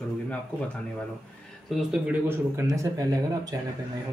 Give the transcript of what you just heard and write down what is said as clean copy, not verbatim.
करोगे, मैं आपको बताने वाला हूँ। तो दोस्तों वीडियो को शुरू करने से पहले अगर आप चैनल पर नए हो।